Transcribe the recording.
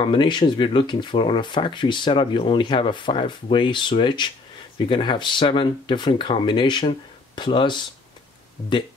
Combinations we're looking for. On a factory setup, you only have a 5-way switch. You're going to have 7 different combination plus the